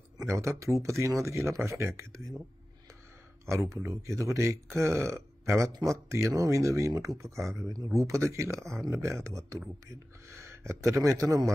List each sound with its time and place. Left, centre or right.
0.2 s speech: right
3.8 s speech: right
7.4 s speech: centre
8.0 s speech: right
8.5 s speech: centre
9.0 s speech: right